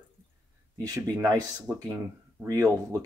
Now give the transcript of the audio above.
These should be nice looking, real looking.